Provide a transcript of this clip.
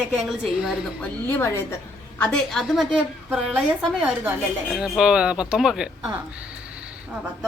ഒക്കെ ഞങ്ങൾ ചെയ്യുമായിരുന്നു വലിയ മഴയത്ത്. അത് മറ്റേ പ്രളയ സമയമായിരുന്നു അല്ലല്ലേ? ഇപ്പോൾ 19ഒക്കെ. ആ.